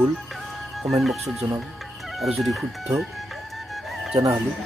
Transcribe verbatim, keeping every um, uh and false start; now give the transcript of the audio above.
ভুল কমেণ্ট বক্সত জনাব আৰু যদি শুদ্ধ তেনেহ'লে।